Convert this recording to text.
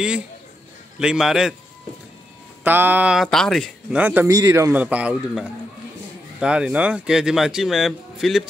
လိမ္မာတဲ့သားတွေနော်သမီးတွေတော့မပါဘူးဒီမှာသားတွေနော်ကဲဒီမှာကြည့်မယ်။ Philip.